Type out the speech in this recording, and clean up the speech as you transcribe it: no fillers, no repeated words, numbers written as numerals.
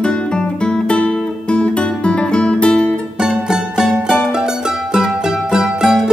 (no speech)